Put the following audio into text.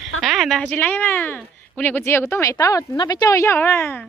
À, là chỉ lấy mà. Cô này cô chị cô tôi mẹ tao nó bé chơi nhau à.